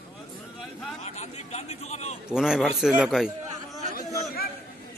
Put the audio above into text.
Pranay versus Lakai.